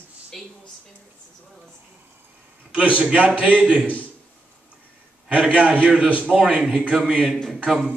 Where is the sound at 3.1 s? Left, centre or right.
Right.